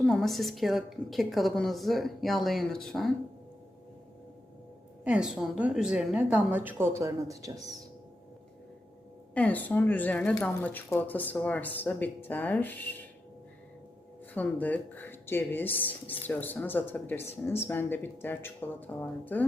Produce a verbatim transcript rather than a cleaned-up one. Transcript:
Ama siz kek kalıbınızı yağlayın lütfen. En sonunda üzerine damla çikolatalarını atacağız. En son üzerine damla çikolatası varsa bitter, fındık, ceviz istiyorsanız atabilirsiniz. Bende bitter çikolata vardı.